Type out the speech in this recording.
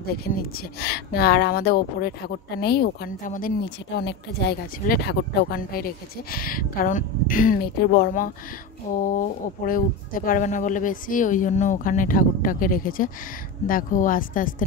দেখে নিচ্ছে। আর আমাদের ওপরে ঠাকুরটা নেই, ওখানটা আমাদের নিচেটা অনেকটা জায়গা আছে বলে ঠাকুরটা ওখানটায় রেখেছে। কারণ মেয়েটির বড়মা ও ওপরে উঠতে পারবে না বলে বেশি, ওই জন্য ওখানে ঠাকুরটাকে রেখেছে। দেখো আস্তে আস্তে।